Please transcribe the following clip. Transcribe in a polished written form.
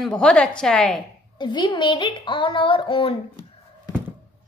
बहुत अच्छा है। We made it on our own.